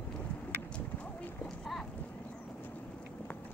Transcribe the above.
Oh, we attack.